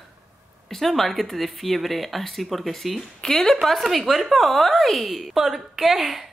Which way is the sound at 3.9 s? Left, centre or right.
Centre.